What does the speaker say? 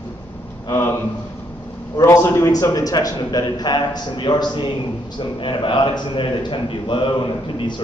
We're also doing some detection of bedded packs, and we are seeing some antibiotics in there. They tend to be low, and it could be sort